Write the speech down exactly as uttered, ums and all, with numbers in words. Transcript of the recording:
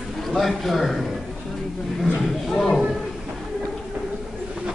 Left turn. Slow.